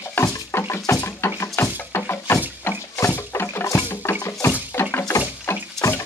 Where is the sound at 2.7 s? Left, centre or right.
Left.